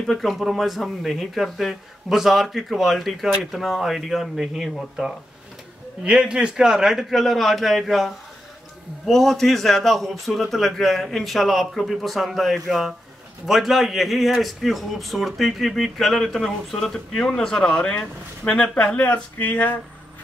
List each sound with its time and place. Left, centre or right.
0.0 s a man's voice: centre
18.9 s speech: left